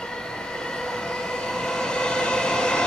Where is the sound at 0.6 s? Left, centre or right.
Centre.